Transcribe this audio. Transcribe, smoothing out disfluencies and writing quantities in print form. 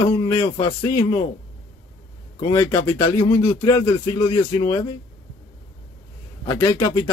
Es un neofascismo con el capitalismo industrial del siglo XIX. Aquel